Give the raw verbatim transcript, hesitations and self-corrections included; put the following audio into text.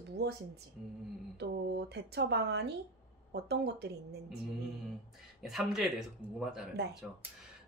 무엇인지, 음, 또 대처 방안이 어떤 것들이 있는지. 음, 삼재에 대해서 궁금하다는 네. 거죠.